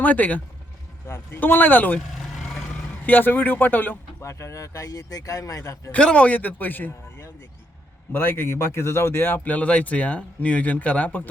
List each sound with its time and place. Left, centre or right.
0.0 s speech: left
1.0 s speech: left
2.0 s vehicle: centre
3.1 s speech: left
4.2 s a man's voice: left
5.9 s speech: centre